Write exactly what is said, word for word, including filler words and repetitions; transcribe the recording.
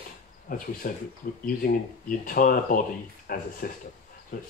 As we said, we're using the entire body as a system. So it's